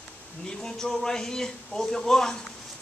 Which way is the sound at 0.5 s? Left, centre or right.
Centre.